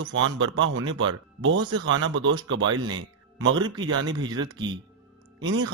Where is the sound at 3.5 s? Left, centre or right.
Centre.